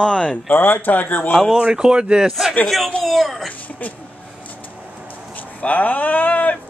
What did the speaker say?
On. All right, Tiger Woods. I won't record this. Happy Gilmore! 5.